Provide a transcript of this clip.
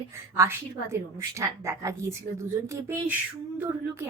আশীর্বাদের অনুষ্ঠান। দেখা গিয়েছিল দুজনকে বেশ সুন্দর লুকে।